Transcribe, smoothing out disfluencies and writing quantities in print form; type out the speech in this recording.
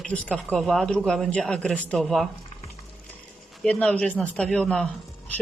Truskawkowa, druga będzie agrestowa. Jedna już jest nastawiona.